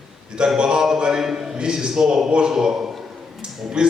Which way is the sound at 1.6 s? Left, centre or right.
Centre.